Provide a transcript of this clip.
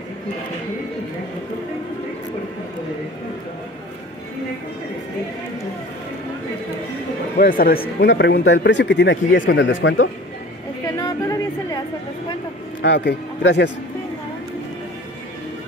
Buenas tardes. Una pregunta, ¿el precio que tiene aquí ya es con el descuento? No, todavía se le hace el descuento. Ah, ok. Gracias. Sí, nada.